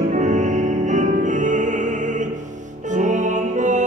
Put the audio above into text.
은혜.